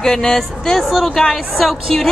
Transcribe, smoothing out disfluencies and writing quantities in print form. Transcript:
Goodness, this little guy is so cute.